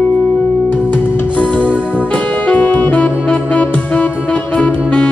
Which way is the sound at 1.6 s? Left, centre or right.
Right.